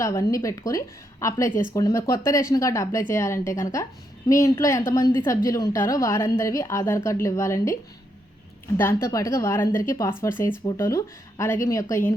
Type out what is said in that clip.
అవన్నీ పెట్టుకొని అప్లై చేసుకోండి. మరి కొత్త ration card apply చేయాలంటే కనుక మీ ఇంట్లో ఎంతమంది సభ్యులు ఉంటారో వారందరివి ఆధార్ కార్డులు ఇవ్వాలండి. దాంతోపాటుగా వారందరికీ పాస్పోర్ట్ సైజ్ ఫోటోలు, అలాగే మీ యొక్క.